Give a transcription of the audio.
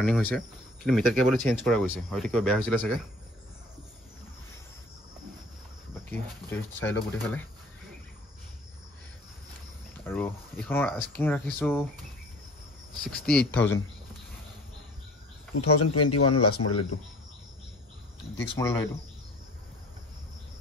Running হৈছে, কিন্তু metre cable change কৰা গৈছে, হয়তো কিবা বেয়া হৈছিলে চাগে। বাকী গোটেই চাই লওক গোটেইফালে। আৰু এইখনৰ আস্কিং ৰাখিছোঁ 68,000, 2021 last model এইটো, ডিস্ক মডেল হয় এইটো।